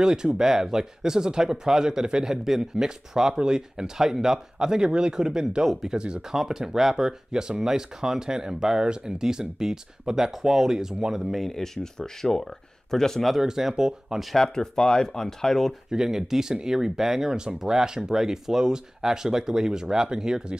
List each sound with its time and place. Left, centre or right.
0.0 s speech: centre
6.3 s speech: centre
11.3 s speech: centre
13.4 s speech: centre
14.3 s speech: centre
15.9 s speech: centre